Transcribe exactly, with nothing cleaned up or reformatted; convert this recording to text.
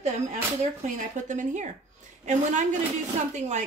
Them after they're clean, I put them in here. And when I'm gonna do something like